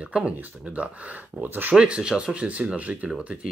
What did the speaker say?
Коммунистами, да. Вот. За что их сейчас очень сильно жители вот эти.